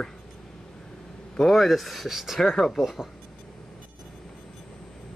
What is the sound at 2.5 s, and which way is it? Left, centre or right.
Speech, centre.